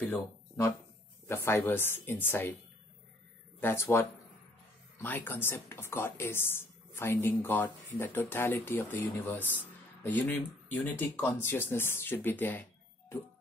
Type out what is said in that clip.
pillow, not the fibers inside. That's what my concept of God is, finding God in the totality of the universe. The unity consciousness should be there to